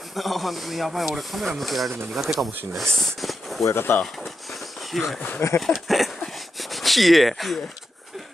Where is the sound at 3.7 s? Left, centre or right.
Left.